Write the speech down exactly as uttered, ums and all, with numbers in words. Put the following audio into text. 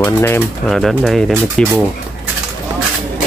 Anh em đến đây để mà chia buồn.